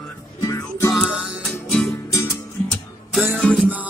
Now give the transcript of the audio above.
Will find there is not.